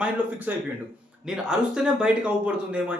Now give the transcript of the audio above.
మైండ్లో ఫిక్స్ అయిపోయిండు. నేను అరుస్తేనే బయటకు అవుపడుతుందేమో.